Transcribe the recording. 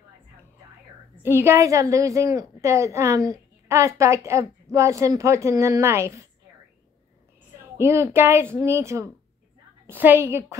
You guys are losing the aspect of what's important in life. You guys need to say your